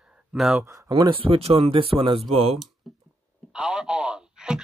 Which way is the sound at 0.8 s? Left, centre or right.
Right.